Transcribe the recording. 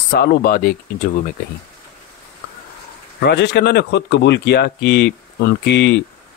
सालों बाद एक इंटरव्यू में कही। राजेश खन्ना ने खुद कबूल किया कि उनकी